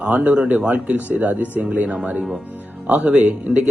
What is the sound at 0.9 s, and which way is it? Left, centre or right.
Speech, right.